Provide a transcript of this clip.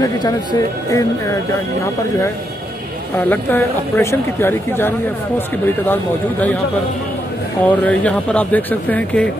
की जानिब से यहाँ पर जो है लगता है ऑपरेशन की तैयारी की जा रही है। फोर्स की बड़ी तादाद मौजूद है यहाँ पर और यहाँ पर आप देख सकते हैं कि।